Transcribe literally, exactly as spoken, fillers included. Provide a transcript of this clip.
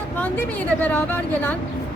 Pandemiyle beraber gelen